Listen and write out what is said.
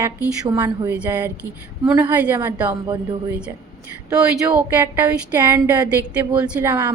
একই সমান হয়ে যায় আর কি, মনে হয় যে আমার দম বন্ধ হয়ে যায়। তো ওই যে ওকে একটা ওই স্ট্যান্ড দেখতে বলছিলাম।